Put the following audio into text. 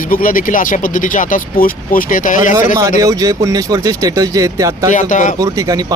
फेसबुकला देखील अशा पद्धतीचे आताच पोस्ट पोस्ट येत आहे. या हर हर सगळ्या महादेव, जय पुण्येश्वरचे स्टेटस जे आहेत ते आता भरपूर ठिकाणी.